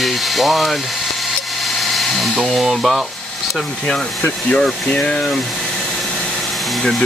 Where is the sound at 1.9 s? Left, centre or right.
Centre.